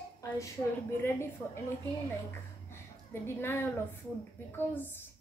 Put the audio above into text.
I should be ready for anything, like the denial of food, because